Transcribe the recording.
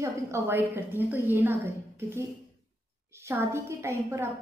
Shopping avoid करती हैं तो ये ना करें, क्योंकि शादी के टाइम पर आपको।